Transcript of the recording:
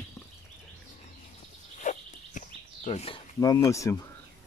Так, наносим.